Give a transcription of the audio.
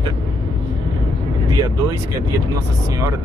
Dia 2, que é dia de Nossa Senhora.